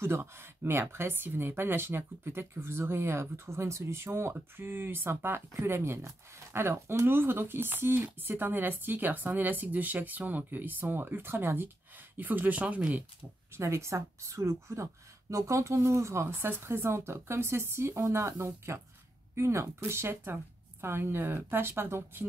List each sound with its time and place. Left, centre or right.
0.0 s speech: right
13.6 s a woman's voice: right